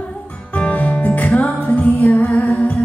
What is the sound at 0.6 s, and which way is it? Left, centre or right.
Music, left.